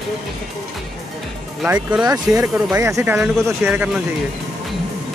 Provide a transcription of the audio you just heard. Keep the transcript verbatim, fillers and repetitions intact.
Like करो यार, share करो भाई, ऐसे टैलेंट को तो शेयर करना चाहिए।